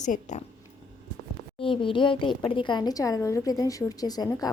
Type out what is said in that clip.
చూసేద్దాం. ఈ వీడియో అయితే ఇప్పటిది కానీ చాలా రోజుల క్రితం షూట్ చేశాను.